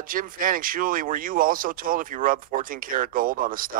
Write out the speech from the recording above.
Jim Fanning, Shuli, were you also told if you rub 14 karat gold on a